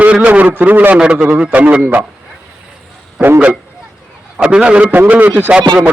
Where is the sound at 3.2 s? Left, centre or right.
Right.